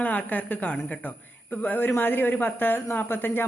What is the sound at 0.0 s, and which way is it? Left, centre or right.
A woman's voice, left.